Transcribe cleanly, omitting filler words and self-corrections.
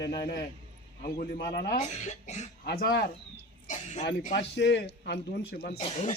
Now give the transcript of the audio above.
नाही नाही, अंगुलीमालाला 1000 आणि 500 आणि 200 माणसं धरू.